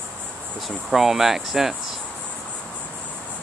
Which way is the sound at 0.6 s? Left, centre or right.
Centre.